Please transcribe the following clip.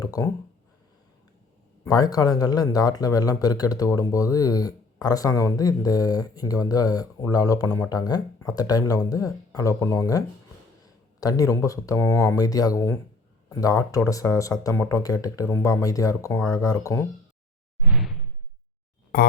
இருக்கும். மழைக்காலங்களில் இந்த ஆற்றில் வெள்ளம் பெருக்கெடுத்து ஓடும்போது அரசாங்கம் வந்து இங்கே வந்து உள்ளே அலோவ் பண்ண மாட்டாங்க. மற்ற டைமில் வந்து அலோவ் பண்ணுவாங்க. தண்ணி ரொம்ப சுத்தமாகவும் அமைதியாகவும் அந்த ஆற்றோட சத்தம் மட்டும் கேட்டுக்கிட்டு ரொம்ப அமைதியாக இருக்கும், அழகாக இருக்கும்.